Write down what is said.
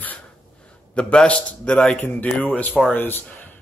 The best that I can do as far as